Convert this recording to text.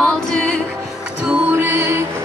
O tych, których